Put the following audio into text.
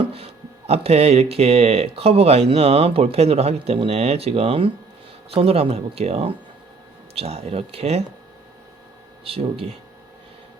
앞에 이렇게 커버가 있는 볼펜으로 하기 때문에 지금 손으로 한번 해볼게요. 자, 이렇게 지우기.